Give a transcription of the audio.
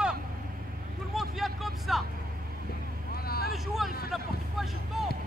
Tout le monde vient comme ça. Là, le joueur, il fait n'importe quoi, je tombe.